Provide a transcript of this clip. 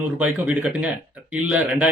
ரூபாய்க்கும் வீடு கட்டுங்க, இல்ல.